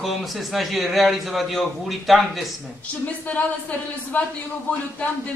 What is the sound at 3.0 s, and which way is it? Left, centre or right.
Speech, centre.